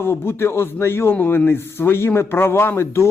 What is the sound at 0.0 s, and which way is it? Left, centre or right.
Speech, left.